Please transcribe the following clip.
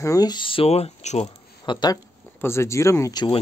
Ну и все. Чё? А так по задирам ничего.